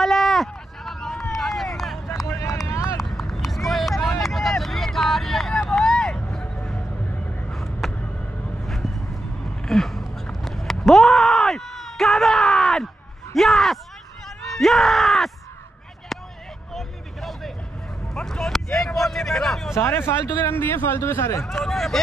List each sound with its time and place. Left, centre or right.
0.0 s run: centre
2.2 s vehicle: left
3.0 s vehicle: centre
7.5 s vehicle: centre
8.6 s a sound: centre
14.6 s groan: centre
16.7 s vehicle: centre
19.7 s speech: left
21.5 s speech: centre